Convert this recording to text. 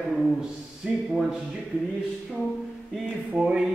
V a.C. e foi